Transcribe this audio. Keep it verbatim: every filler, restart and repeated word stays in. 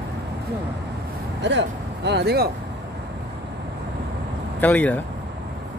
Ada? Ha, tengok. Kali lah.